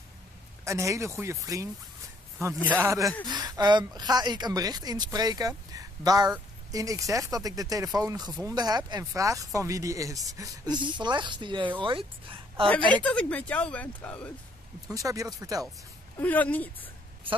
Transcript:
Een hele goede vriend van Jade. Ga ik een bericht inspreken waarin ik zeg dat ik de telefoon gevonden heb en vraag van wie die is. Het slechtste idee ooit. Hij weet dat ik met jou ben trouwens. Hoezo heb je dat verteld? Hoezo niet?